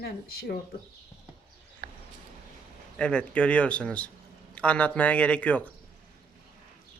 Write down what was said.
Şey oldu. Evet, görüyorsunuz. Anlatmaya gerek yok.